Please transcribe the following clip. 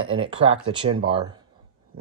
And it cracked the chin bar.